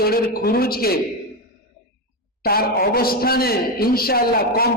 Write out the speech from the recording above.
জোড়ের খুরুজকে তার অবস্থানে ইনশাআল্লাহ কম।